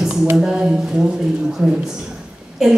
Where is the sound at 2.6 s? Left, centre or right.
Centre.